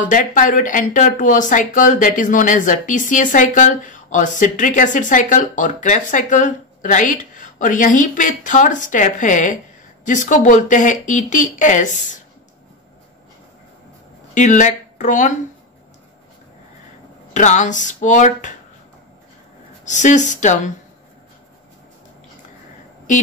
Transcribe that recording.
That pyruvate enter to a cycle that is known as a TCA cycle or citric acid cycle or Krebs cycle, right? और यहीं पे third step है जिसको बोलते हैं ETS, electron transport system.